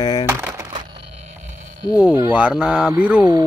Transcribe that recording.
Wow, warna biru.